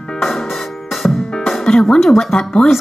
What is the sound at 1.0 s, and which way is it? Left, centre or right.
Music, centre.